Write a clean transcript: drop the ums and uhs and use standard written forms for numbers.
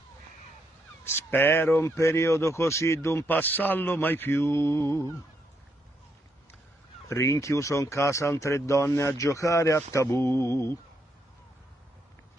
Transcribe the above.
Spero un periodo così d'un passallo mai più. Rinchiuso in casa con tre donne a giocare a tabù.